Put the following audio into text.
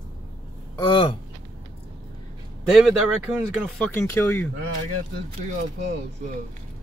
Oh. David, that raccoon's gonna fucking kill you. I got this big old pole, so.